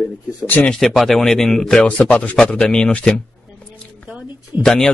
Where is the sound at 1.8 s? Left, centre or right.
Centre.